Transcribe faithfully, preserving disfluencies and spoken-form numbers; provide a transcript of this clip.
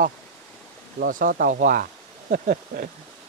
Lò xo tàu hỏa.